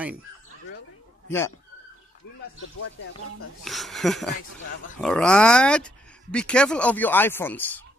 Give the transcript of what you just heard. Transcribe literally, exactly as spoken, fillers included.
Really? Yeah. We must have brought that with us. Thanks, Baba. All right. Be careful of your iPhones.